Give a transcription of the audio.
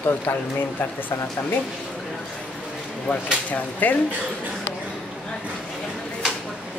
Totalmente artesanal también, igual que este mantel.